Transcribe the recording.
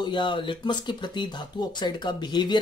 या लिटमस के प्रति धातु ऑक्साइड का बिहेवियर।